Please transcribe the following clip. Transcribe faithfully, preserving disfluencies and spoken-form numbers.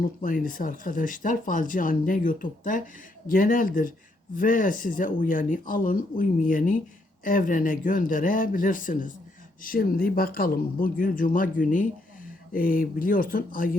Unutmayınız arkadaşlar. Falcı Anne YouTube'da geneldir ve size uyanı alın, uymayanı evrene gönderebilirsiniz. Şimdi bakalım, bugün Cuma günü, e, biliyorsun ayın.